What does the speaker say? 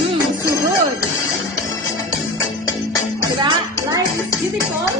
So good. Diba? Life is beautiful.